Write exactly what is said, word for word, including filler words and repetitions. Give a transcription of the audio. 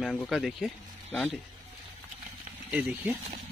Mango का देखिए plant, ये देखिए।